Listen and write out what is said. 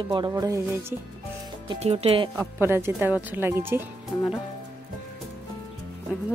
ବଡ଼ ବଡ଼ ହେଇଯାଇଛି। ଏଠି ଗୋଟେ ଅପରାଜିତା ଗଛ ଲାଗିଛି ଆମର। ଦେଖନ୍ତୁ।